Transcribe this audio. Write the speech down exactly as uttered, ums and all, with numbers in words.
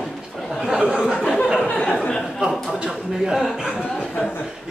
Have, have a chat with me, yeah.